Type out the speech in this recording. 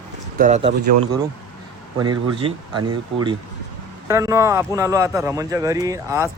तर आता आपण जेवण करू, पनीर भुर्जी आणि पोळी. मित्रांनो, आपण आलो आता रमणच्या घरी आज.